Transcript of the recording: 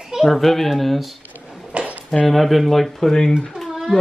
Or Vivian is. And I've been like putting